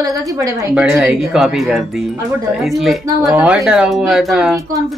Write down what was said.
लगा कि बड़े भाई की कॉपी कर दी, और वो डरा इसलिए बहुत डरा हुआ था।